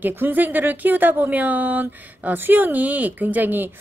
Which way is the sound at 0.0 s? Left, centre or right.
Right.